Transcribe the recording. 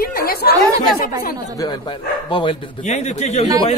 यहीँ के यो बाहिर।